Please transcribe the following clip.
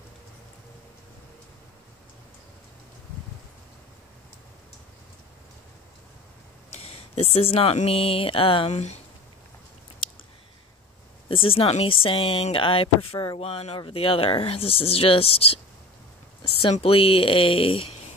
This is not me saying I prefer one over the other. This is just simply a